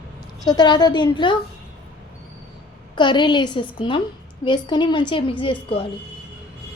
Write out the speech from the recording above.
So తర్వాత దీంట్లో కర్రీలు వేసేసుకుందాం. వేసుకొని మంచిగా మిక్స్ చేసుకోవాలి.